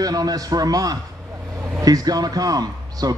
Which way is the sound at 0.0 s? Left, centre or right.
Right.